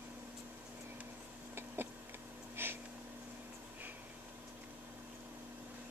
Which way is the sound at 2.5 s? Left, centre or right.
Right.